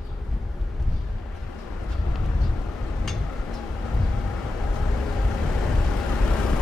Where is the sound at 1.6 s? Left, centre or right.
Left.